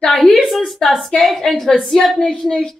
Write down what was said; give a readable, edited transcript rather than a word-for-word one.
Da hieß es, das Geld interessiert mich nicht.